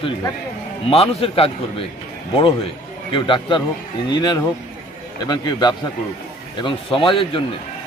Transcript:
তৈরি হোক, মানুষের কাজ করবে বড় হয়ে, কেউ ডাক্তার হোক, ইঞ্জিনিয়ার হোক এবং কেউ ব্যবসা করুক এবং সমাজের জন্যে।